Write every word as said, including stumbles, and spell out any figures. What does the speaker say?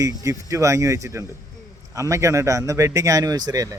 Gift വാങ്ങി വെച്ചിട്ടുണ്ട്. അമ്മയ്ക്കാണ് കേട്ടോ. അന്ന് വെഡിങ് ആനിവേഴ്സറി അല്ലേ?